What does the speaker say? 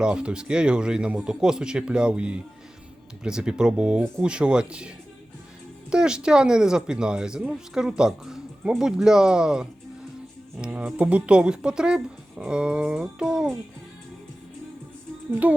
Рафтовський. Я його вже і на мотокосу чіпляв, і, в принципі, пробував окучувати. Теж тяне, не запинається. Ну, скажу так, мабуть, для побутових потреб, то.